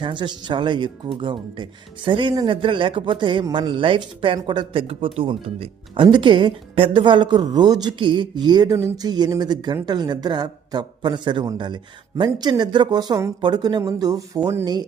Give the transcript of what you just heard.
Chances చాలా ఎక్కువగా ఉంటాయి. సరైన నిద్ర లేకపోతే మన లైఫ్ స్పాన్ కూడా తగ్గిపోతూ ఉంటుంది. అందుకే పెద్దవాళ్ళకు రోజుకి 7 నుంచి 8 గంటల నిద్ర తప్పనిసరి ఉండాలి. మంచి నిద్ర కోసం పడుకునే ముందు ఫోన్ని